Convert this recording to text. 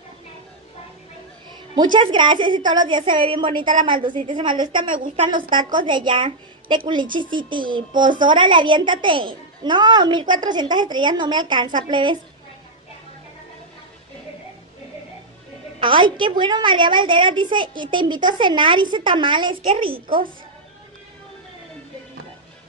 Muchas gracias y todos los días se ve bien bonita la Maldosita. Dice, Maldosita, me gustan los tacos de allá, de Culichi City. Pues órale, aviéntate. No, 1400 estrellas no me alcanza, plebes. Ay, qué bueno, María Valderas dice, y te invito a cenar, hice tamales, qué ricos.